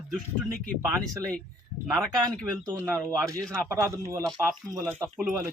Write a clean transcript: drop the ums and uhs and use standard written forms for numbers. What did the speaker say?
దుష్టునికి బానిసలై నరకానికి వెళ్తూ ఉన్నారు. వారు చేసిన అపరాధం వల్ల, పాపం వల్ల, తప్పుల వల్ల.